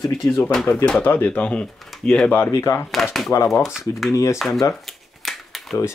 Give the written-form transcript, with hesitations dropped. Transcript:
दूसरी चीज़ ओपन करके बता देता हूँ। ये है बारबी का प्लास्टिक वाला बॉक्स, कुछ भी नहीं है इसके अंदर, तो इसे।